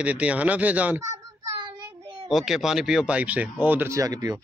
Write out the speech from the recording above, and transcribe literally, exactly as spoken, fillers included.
देते हैं, है ना फैजान? ओके, पानी पियो पाइप से, और उधर से जाके पियो।